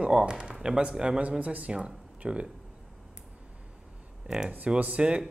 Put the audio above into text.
Ó, é mais ou menos assim, ó. Deixa eu ver. Se você